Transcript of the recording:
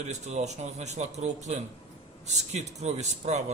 Сказала, що вона знайшла кровоплин, скид крові справа.